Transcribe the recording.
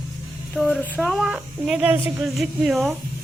Doğrusu ama nedense gözükmüyor.